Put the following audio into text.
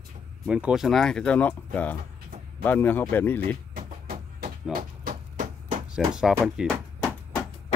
ເໝືອນໂຄສະນາໃຫ້ເຂົາເຈົ້າເນາະ ກະບ້ານເມືອງເຮົາແບບນີ້ອີ່ຫຼີເນາະ 120,000 ກີບ.